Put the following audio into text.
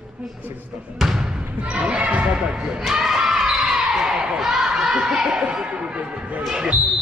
She's not that good.